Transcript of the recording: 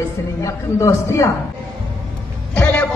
Yakın dostu ya. Telefon.